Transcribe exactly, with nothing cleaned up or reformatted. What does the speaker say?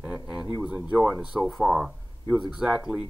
And, and he was enjoying it so far. He was exactly.